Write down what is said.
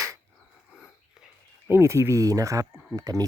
ไม่มีทีวีนะครับ แต่มี